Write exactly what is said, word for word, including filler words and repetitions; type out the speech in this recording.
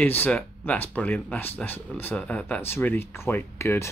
Is uh, that's brilliant. That's that's uh, that's really quite good.